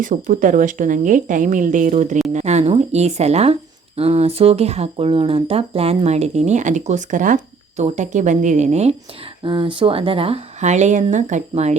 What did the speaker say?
ಸೊಪ್ಪು ತರುವಷ್ಟು ನನಗೆ ಟೈಮ್ ಇಲ್ಲದೆ ಇರೋದ್ರಿಂದ ನಾನು ಈ ಸಲ ಸೋಗೆ ಹಾಕ್ಕೊಳ್ಳೋಣ ಅಂತ ಪ್ಲ್ಯಾನ್ ಮಾಡಿದ್ದೀನಿ. ಅದಕ್ಕೋಸ್ಕರ ತೋಟಕ್ಕೆ ಬಂದಿದ್ದೇನೆ. ಸೊ ಅದರ ಹಾಳೆಯನ್ನು ಕಟ್ ಮಾಡಿ.